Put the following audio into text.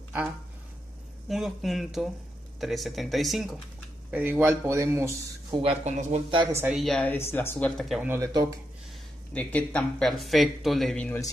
a 1.375. Pero igual podemos jugar con los voltajes, ahí ya es la suerte que a uno le toque, de qué tan perfecto le vino el